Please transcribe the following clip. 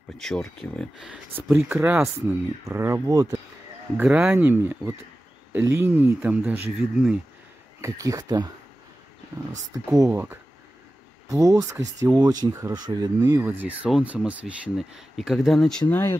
Подчеркиваю, с прекрасными проработанными гранями, вот линии там даже видны каких-то стыковок. Плоскости очень хорошо видны, вот здесь солнцем освещены. И когда начинают